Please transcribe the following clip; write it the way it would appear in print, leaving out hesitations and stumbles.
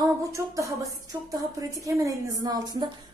Ama bu çok daha basit, çok daha pratik, hemen elinizin altında.